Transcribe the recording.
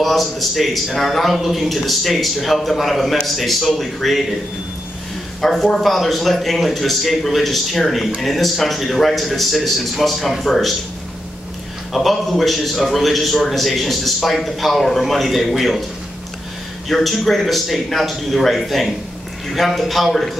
Laws of the states and are now looking to the states to help them out of a mess they solely created. Our forefathers left England to escape religious tyranny, and in this country the rights of its citizens must come first, above the wishes of religious organizations, despite the power or money they wield. You're too great of a state not to do the right thing. You have the power to